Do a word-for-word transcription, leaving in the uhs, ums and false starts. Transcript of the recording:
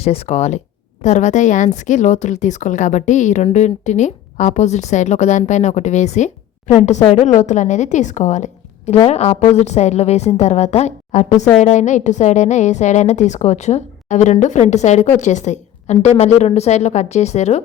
చేసుకోవాలి. తర్వాత హ్యాండ్స్కి లోతులు తీసుకోవాలి కాబట్టి ఈ రెండింటిని ఆపోజిట్ సైడ్లో ఒకదానిపైన ఒకటి వేసి ఫ్రంట్ సైడ్ లోతులు అనేది తీసుకోవాలి. ఇలా ఆపోజిట్ సైడ్లో వేసిన తర్వాత అటు సైడ్ అయినా ఇటు సైడ్ అయినా ఏ సైడ్ అయినా తీసుకోవచ్చు. అవి రెండు ఫ్రంట్ సైడ్కి వచ్చేస్తాయి. అంటే మళ్ళీ రెండు సైడ్లో కట్ చేశారు.